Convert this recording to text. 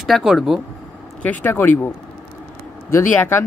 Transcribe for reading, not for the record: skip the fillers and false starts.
চেষ্টা করিব। যদি একান্ত।